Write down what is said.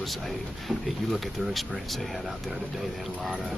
You look at their experience they had out there today. They had a lot of